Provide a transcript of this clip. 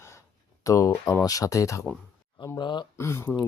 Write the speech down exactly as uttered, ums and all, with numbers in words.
তো আমার সাথেই থাকুন। আমরা।